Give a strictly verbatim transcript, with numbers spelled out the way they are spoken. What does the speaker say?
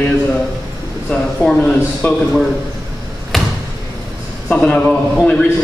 Is a, it's a form known as spoken word. Something I've uh, only recently.